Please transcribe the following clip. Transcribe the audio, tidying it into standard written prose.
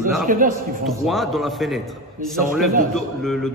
L'arbre droit dans la fenêtre. Ça enlève le.